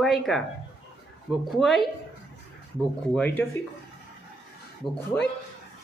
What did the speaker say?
का वो खुआई, वो खुआई टफी को, वो खुआई।